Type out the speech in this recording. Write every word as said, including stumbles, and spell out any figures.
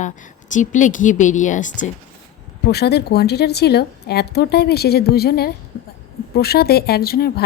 চিপলে ঘি বেরিয়ে আসছে। প্রসাদের কোয়ান্টিটি ছিল এতটাই বেশি যে দুজনের প্রসাদে একজনের।